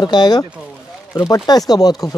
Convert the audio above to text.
Work आएगा। दुपट्टा इसका बहुत खूबसूरत।